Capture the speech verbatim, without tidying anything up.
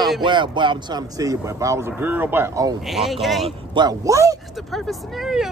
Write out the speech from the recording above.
Boy, boy, I'm trying to tell you, but if I was a girl, boy, oh my God. Gay. Boy, what? That's the perfect scenario.